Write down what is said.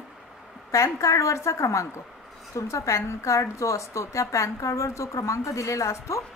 Pan कार्डवरचा क्रमांक, तुमचा pan card जो असतो त्या पॅन कार्डवर जो क्रमांक दिलेला असतो.